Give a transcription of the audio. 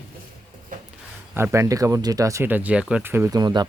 আর প্যান্টের কাপড় যেটা আছে এটা জ্যাকওয়ার্ড ফেব্রিকের মধ্যে।